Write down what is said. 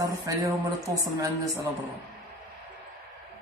تعرف عليهم ولا تواصل مع الناس على برا.